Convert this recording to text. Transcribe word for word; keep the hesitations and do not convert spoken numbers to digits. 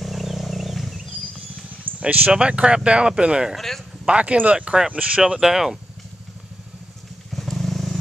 Hey, shove that crap down up in there. What is it? Back into that crap and shove it down.